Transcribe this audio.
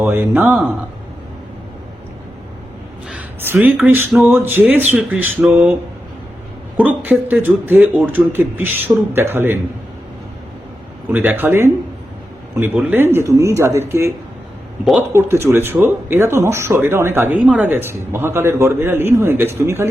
হয় না। শ্রীকৃষ্ণ, যে শ্রীকৃষ্ণ কুরুক্ষেত্রে যুদ্ধে অর্জুনকে বিশ্বরূপ দেখালেন, উনি দেখালেন, উনি বললেন যে তুমি যাদেরকে বধ করতে চলেছ এরা তো নশ্বর, এরা অনেক আগেই মারা গেছে, মহাকালের গর্ভে এরা লীন হয়ে গেছে, তুমি খালি